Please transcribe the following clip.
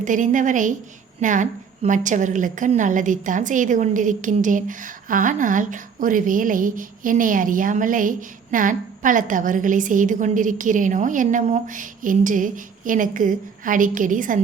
தெரிந்தவரை நான் மற்றவர்களுக்கு நல்லதைத்தான் செய்து கொண்டிருக்கின்றேன். ஆனால் ஒருவேளை என்னை அறியாமலே நான் பல தவறுகளை செய்து கொண்டிருக்கிறேனோ என்னமோ என்று எனக்கு அடிக்கடி.